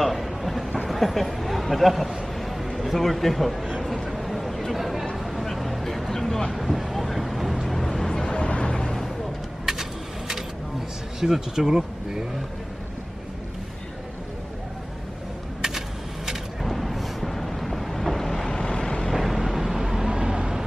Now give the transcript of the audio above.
가자. 웃어볼게요. 시선 저쪽으로? 네.